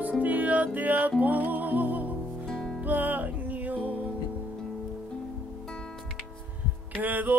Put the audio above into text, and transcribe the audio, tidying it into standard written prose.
Te acompañó. Quedó.